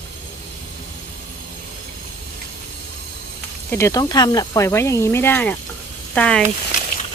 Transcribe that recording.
แต่เดี๋ยวต้องทำละปล่อยไว้อย่างนี้ไม่ได้อะ ตาย